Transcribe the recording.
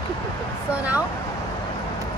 So now.